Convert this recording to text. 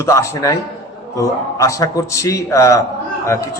আসে নাই। তো আশা করছি কিছু।